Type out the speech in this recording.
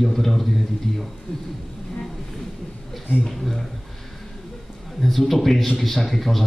Per ordine di Dio. E innanzitutto penso chissà che cosa.